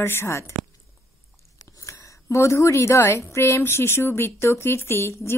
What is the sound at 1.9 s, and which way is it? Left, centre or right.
A woman's voice, left.